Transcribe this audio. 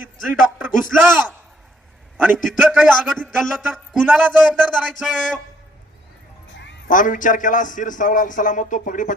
जरी डॉक्टर घुसला आणि तिथं काही अघटित घडलं तर कुणाला जबाबदार धरायचं? मग आम्ही विचार केला, सिर सलामत तो पगडी.